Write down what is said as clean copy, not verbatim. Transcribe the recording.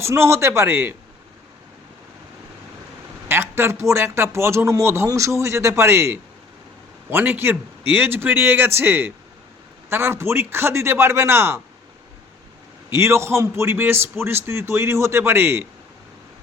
প্রশ্ন হতে পারে। একটার পর একটা প্রজন্ম ধ্বংস হয়ে যেতে পারে। অনেকের এজ পেরিয়ে গেছে, তারা আর পরীক্ষা দিতে পারবে না। এইরকম পরিবেশ পরিস্থিতি তৈরি হতে পারে।